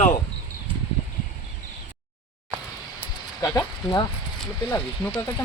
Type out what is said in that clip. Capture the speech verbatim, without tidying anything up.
કાકા, ના. એટલે પેલા વિષ્ણુ કાકા.